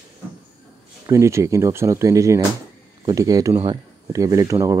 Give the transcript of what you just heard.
23, কিন্তু অপশ্যনত 23 নাই, গতিকে এইটো নহয়, গতিকে বেলেগ ধৰণৰ।